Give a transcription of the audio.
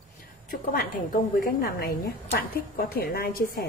Chúc các bạn thành công với cách làm này nhé. Các bạn thích có thể like, chia sẻ.